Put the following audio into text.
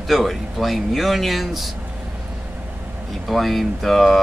Do it. He blamed unions. He blamed